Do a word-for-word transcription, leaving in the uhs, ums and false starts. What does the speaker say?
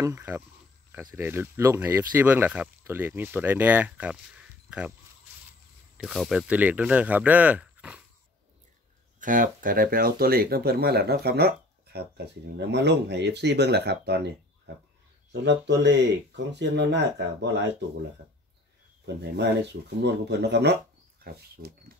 ครับก็สิได้ลงให้ FC เบิ่งแหละครับ ตัวเลขมีตัวใดแน่ครับ ครับ เดี๋ยวเข้าไปตัวเลขเด้อครับ เด้อ ครับก็ได้ไปเอาตัวเลขนำเพิ่นมาแล้วเนาะครับเนาะครับก็สิได้มาลงให้ FC เบิ่งแหละครับ ตอนนี้ครับสำหรับตัวเลขของเซียนล้านนาก็บ่หลายตัวแล้วครับ เพิ่นให้มาในสูตรคำนวณของเพิ่นเนาะครับเนาะครับสูตร